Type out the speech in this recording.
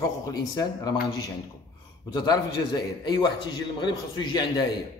حقوق الإنسان راه ما غنجيش عندكم. وتتعرف الجزائر اي واحد تيجي للمغرب خاصو يجي عندها هي.